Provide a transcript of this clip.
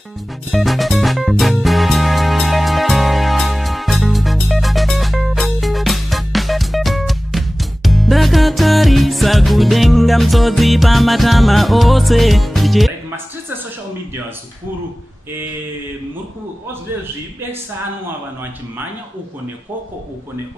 Ndakatarisa kudenga, mitsodzi pamatama ose. Right, mastreets esocial media zvikuru, muri ozvile zvibesanwa, vanhu vachimhanya uko nekoko, uko.